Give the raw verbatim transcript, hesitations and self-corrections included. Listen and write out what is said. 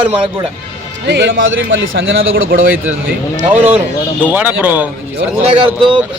మనకు కూడా. దువ్వాడ మాధురి మళ్ళీ సంజనాతో కూడా గొడవ అవుతుంది. అవునవును. దువ్వాడ బ్రో. సంజన గారితో.